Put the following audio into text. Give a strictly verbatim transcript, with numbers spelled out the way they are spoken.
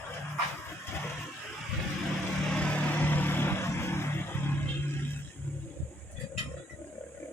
(no speech)